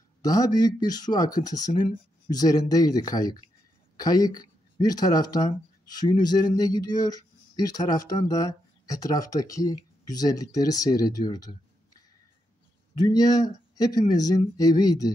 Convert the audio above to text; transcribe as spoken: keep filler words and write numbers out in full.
Daha büyük bir su akıntısının üzerindeydi kayık. Kayık bir taraftan suyun üzerinde gidiyor, bir taraftan da etraftaki güzellikleri seyrediyordu. Dünya hepimizin eviydi.